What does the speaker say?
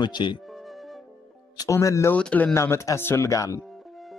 ጾመን ለውጥ ልናመጣ ያስፈልጋል።